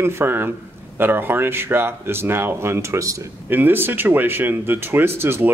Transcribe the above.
Confirm that our harness strap is now untwisted. In this situation, the twist is